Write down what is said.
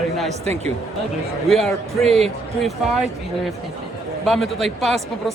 Very nice, thank you. We are pre-fight. Mamy tutaj pas po prostu.